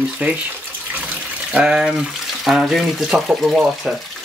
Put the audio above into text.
Fish. And I do need to top up the water.